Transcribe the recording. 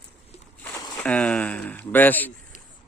হ্যাঁ, বেশ।